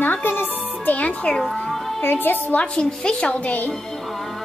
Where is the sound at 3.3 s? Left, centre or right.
Left.